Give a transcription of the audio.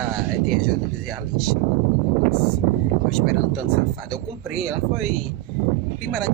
ET Ajuda Bezerra Lixa. Nossa, tô esperando tanto safado. Eu comprei, ela foi bem.